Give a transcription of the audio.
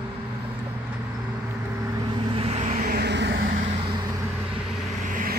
(no speech)